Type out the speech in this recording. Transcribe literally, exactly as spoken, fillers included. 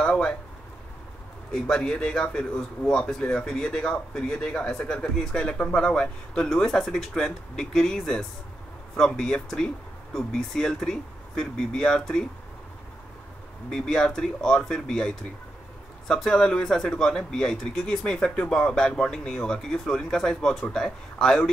हुआ है। एक बार ये देगा, फिर उस, वो वापस ले लेगा, फिर ये देगा, फिर ये देगा, ऐसे कर करके इसका इलेक्ट्रॉन भरा हुआ है। तो Lewis acidic strength decreases from B F three to B C L three, फिर B B R three, B B R three और फिर B I three. सबसे ज्यादा लुईस एसिड कौन है? B I three, क्योंकि इसमें effective back bonding नहीं होगा, क्योंकि फ्लोरीन का साइज बहुत छोटा है, आयोडीन।